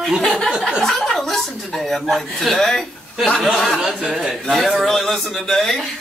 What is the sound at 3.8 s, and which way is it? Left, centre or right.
Speech, centre.